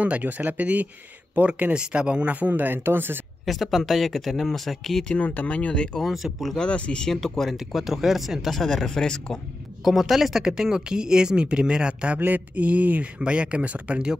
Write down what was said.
Yo se la pedí porque necesitaba una funda. Entonces, esta pantalla que tenemos aquí tiene un tamaño de 11 pulgadas y 144 Hz en tasa de refresco. Como tal, esta que tengo aquí es mi primera tablet y vaya que me sorprendió.